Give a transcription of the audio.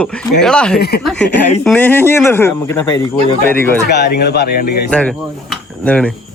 എടാ നീങ്ങുന്നു. നമുക്ക് പെരിക്ക് പോയി പെരിക്ക് പോയി. കാര്യങ്ങൾ പറയാണ്ട് guys. ഇതാണ്.